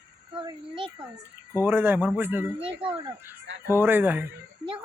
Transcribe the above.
નહીં ખોવરાઈ જાય, મને પૂછ ને તું. નહીં ખોવરો. ખોવરાઈ જાય. નહીં.